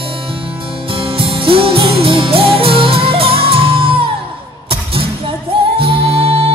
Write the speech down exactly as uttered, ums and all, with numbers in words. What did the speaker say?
Tu dimmi che durerà tra te.